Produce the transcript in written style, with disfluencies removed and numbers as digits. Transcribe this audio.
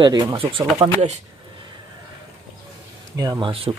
Ada yang masuk selokan guys. Ya, masuk.